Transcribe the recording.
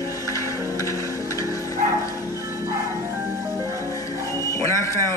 When I found